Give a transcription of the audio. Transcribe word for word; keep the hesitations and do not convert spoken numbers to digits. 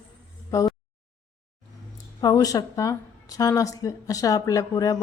पाहू पाहू शकता, छान असले अशा आपल्या पुऱ्या.